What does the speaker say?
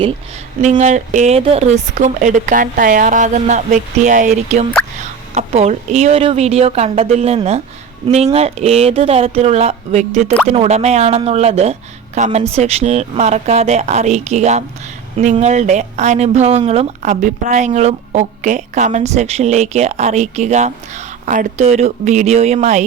നിങ്ങൾ ഏത് റിസ്ക്കും എടുക്കാൻ തയ്യാറാകുന്ന വ്യക്തിയായിരിക്കും. അപ്പോൾ ഈ ഒരു വീഡിയോ കണ്ടതിൽ നിന്ന് നിങ്ങൾ ഏത് തരത്തിലുള്ള വ്യക്തിത്വത്തിനുടമയാണെന്നുള്ളത് കമൻറ്റ് സെക്ഷനിൽ മറക്കാതെ അറിയിക്കുക. നിങ്ങളുടെ അനുഭവങ്ങളും അഭിപ്രായങ്ങളും ഒക്കെ കമൻറ്റ് സെക്ഷനിലേക്ക് അറിയിക്കുക. അടുത്തൊരു വീഡിയോയുമായി.